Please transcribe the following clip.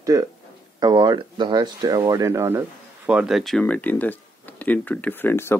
Award, the highest award and honor for the achievement into different.